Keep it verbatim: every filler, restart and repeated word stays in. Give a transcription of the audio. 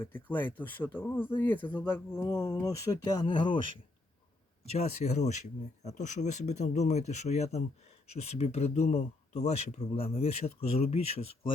Клей, то все, то воно здається, то так воно, воно все тягне гроші. Час і гроші, блядь. А то, що ви собі там думаєте, що я там щось собі придумав, то ваші проблеми. Ви спочатку зробіть щось, вкладіть.